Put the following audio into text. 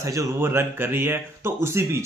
है जो वो रन कर रही है। तो उसी बीच।